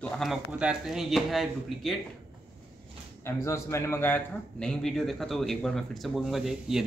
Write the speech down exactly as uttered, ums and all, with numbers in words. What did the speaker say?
तो हम आपको बताते हैं, ये है डुप्लीकेट, अमेज़न से मैंने मंगाया था। नहीं वीडियो देखा तो एक बार मैं फिर से बोलूँगा, ये।